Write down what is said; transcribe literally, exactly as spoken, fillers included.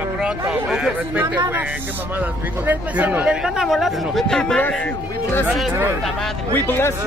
Pronto, güey. Respete, güey. Qué mamadas, mijo. Les, les van a volar su puta madre. We bless you today. We bless you.